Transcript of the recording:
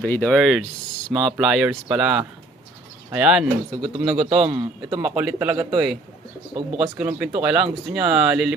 Breeders, mga flyers pala. Ayan, so gutom na gutom. Ito makulit talaga to eh. Pagbukas ko ng pinto, kailangan gusto niya.